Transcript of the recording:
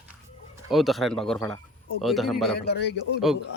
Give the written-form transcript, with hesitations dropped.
ও দেখরাইন বাঘর ফাড়া, ও দেখরাইন বারা ফাড়া। ও।